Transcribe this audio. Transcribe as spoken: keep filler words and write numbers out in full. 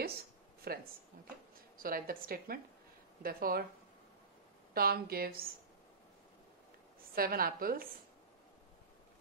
His friends. Okay, so write that statement. Therefore, Tom gives seven apples.